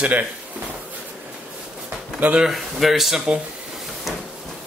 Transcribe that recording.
Today. Another very simple.